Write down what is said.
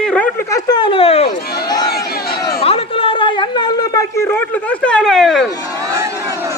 రోడ్లు కష్టాలు. పాలకులారా, ఎన్నాళ్ళు మాకు ఈ రోడ్లు కష్టాలు?